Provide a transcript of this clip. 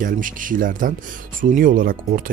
Gelmiş kişilerden suni olarak ortaya